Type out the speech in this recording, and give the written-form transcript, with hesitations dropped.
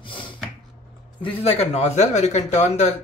This is like a nozzle where you can turn the